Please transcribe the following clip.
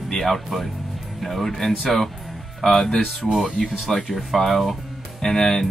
the output node. And so you can select your file, and then